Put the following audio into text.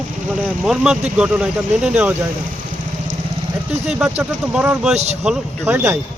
মানে মর্মান্তিক ঘটনা, এটা মেনে নেওয়া যায় না। অ্যাটলিস্ট এই বাচ্চাটা তো মরার বয়স হয় নাই।